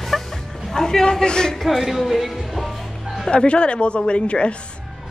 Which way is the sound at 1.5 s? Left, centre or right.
Centre.